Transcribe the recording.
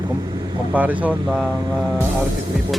Comparison ng RC Triple.